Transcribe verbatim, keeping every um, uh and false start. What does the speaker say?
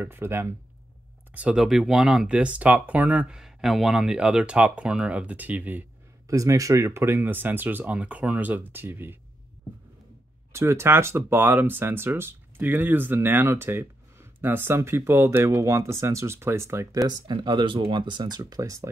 For them. So there'll be one on this top corner and one on the other top corner of the T V. Please make sure you're putting the sensors on the corners of the T V. To attach the bottom sensors, you're gonna use the nano tape. Now some people, they will want the sensors placed like this, and others will want the sensor placed like